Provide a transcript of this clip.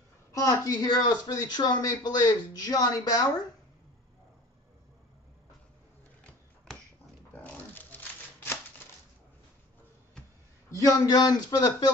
Hockey Heroes for the Toronto Maple Leafs, Johnny Bower. Johnny Bower. Young Guns for the